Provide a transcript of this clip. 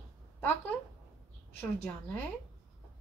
Տակը շրջան է։